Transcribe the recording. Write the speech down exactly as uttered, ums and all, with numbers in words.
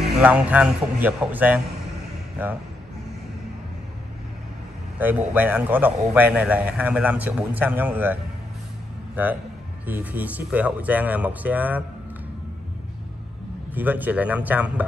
Long Than, Phụng Hiệp, Hậu Giang. Đó. Đây bộ bàn ăn có đỏ oven này là hai mươi lăm triệu bốn trăm nhá mọi người. Đấy, thì phí ship về Hậu Giang là Mộc sẽ phí vận chuyển là năm trăm.